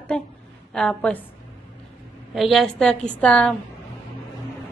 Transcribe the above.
Pues ella aquí está.